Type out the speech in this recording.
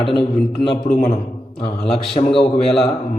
మాటను వింటున్నప్పుడు మనం అలక్ష్యంగా ఒకవేళ.